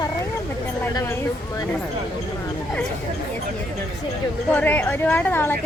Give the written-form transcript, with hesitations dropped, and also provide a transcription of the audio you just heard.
പറയാൻ പറ്റില്ല. കുറേ ഒരുപാട് നാളൊക്കെ.